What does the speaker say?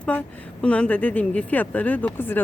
Var. Bunların da dediğim gibi fiyatları 9 lira.